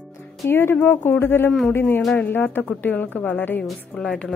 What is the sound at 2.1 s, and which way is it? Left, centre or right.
A woman's voice, left.